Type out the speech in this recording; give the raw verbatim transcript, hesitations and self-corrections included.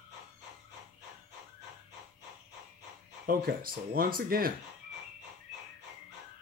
Okay, so once again,